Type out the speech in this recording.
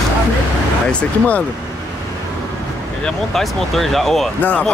Aí você que manda. Eu ia montar esse motor já. Ô, não,